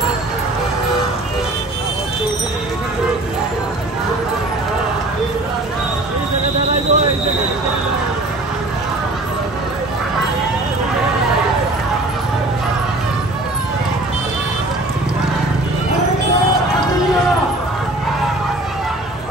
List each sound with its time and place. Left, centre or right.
6.9 s train: right